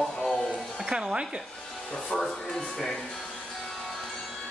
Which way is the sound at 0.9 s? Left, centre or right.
Centre.